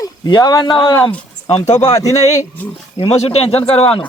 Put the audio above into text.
બિયાવાન ના હોય, આમ તો બાથી નહીં, એમાં શું ટેન્શન કરવાનું?